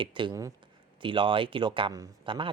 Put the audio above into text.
ถึง 400 กิโลกรัมสามารถ